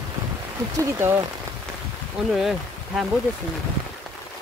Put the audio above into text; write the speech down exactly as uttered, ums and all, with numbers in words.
북죽이도 오늘 다 못했습니다.